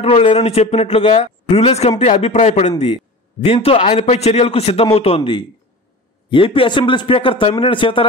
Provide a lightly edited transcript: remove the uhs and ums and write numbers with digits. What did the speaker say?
లేరని చెప్పినట్లుగా privilege committee అభిప్రాయపడింది. దీంతో ఆయనపై చర్యలకు సిద్ధమవుతోంది. AP assembly speaker Tammineni.